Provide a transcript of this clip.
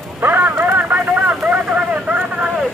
দৌড়ান দৌড়ান ভাই, দৌড়ান, দৌড়াতে থাকেন, দৌড়াতে থাকেন।